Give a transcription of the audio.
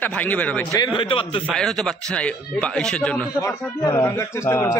ভাঙে বেরোবে, বের হইতে পারতেছে, বাইরে হতে পারছে না ইসের জন্য। চেষ্টা করছে।